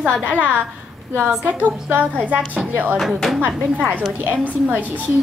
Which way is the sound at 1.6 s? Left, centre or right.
Right.